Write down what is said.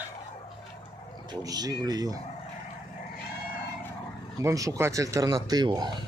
Подживлюю. Будемо шукати альтернативу.